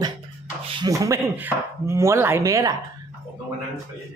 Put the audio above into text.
ม้วนแม่งม้วนหลายเมตรอ่ะ ผมต้องมานั่งเปลี่ยน